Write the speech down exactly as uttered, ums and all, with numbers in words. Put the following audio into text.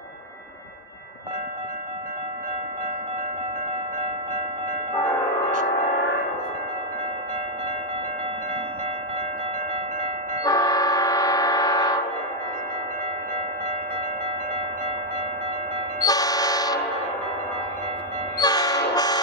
(no speech)